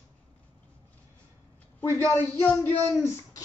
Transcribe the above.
We've got a Young Guns